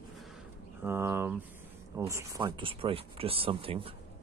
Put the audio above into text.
I'll find to spray just something.